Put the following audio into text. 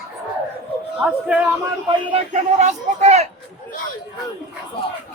আজকে আমার ভাইয়েরা কেন রাজপথে?